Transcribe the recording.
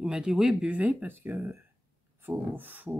Il m'a dit oui, buvez parce que faut.